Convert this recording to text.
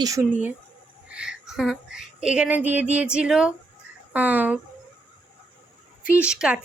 Tissue নিয়ে। হ্যাঁ, এখানে দিয়ে দিয়েছিল ফিশ।